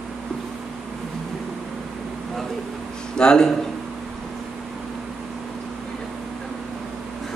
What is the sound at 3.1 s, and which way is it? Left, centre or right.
Speech, centre.